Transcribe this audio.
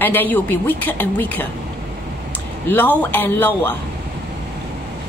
And then you'll be weaker and weaker, low and lower.